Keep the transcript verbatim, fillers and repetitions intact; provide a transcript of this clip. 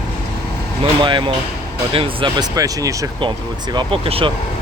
Ми маємо один з забезпеченіших комплексів. А поки що.